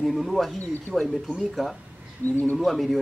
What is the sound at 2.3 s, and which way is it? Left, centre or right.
Speech, left.